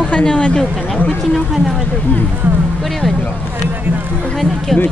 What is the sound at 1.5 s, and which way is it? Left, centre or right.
Speech, centre.